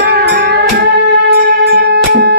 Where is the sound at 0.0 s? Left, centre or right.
Right.